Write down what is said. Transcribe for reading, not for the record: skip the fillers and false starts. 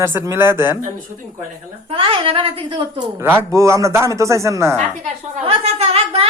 Set মিলাই দেন। রাখবো, আপনার দামই তো চাইছেন না। ও চাচা রাখবা।